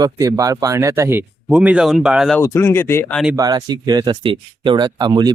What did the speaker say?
बघते बाळ पाळण्यात आहे. भूमी जाऊन बाळाला उचलून घेते आणि बाळाशी खेळत असते. तेवढ्यात अमोली.